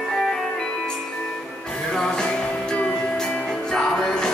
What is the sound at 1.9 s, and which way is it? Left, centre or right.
Music, centre.